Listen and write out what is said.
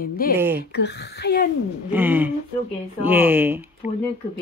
네. 그 하얀 눈 속에서 예. 보는 그.